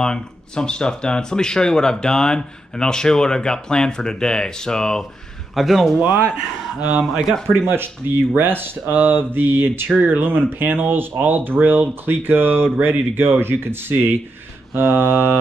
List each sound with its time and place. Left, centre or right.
0.0 s speech: left
5.5 s speech: centre
6.8 s speech: right
7.7 s speech: right